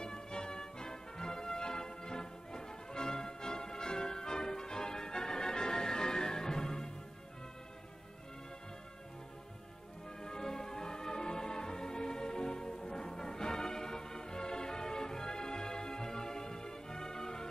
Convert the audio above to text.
(no speech)